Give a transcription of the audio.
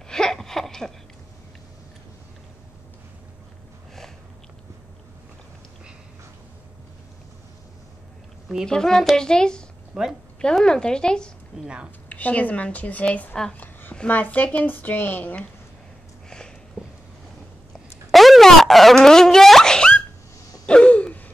We You have them on Thursdays? What? You have them on Thursdays? No. She has them on Tuesdays. Oh. My second string. Hola, amiga.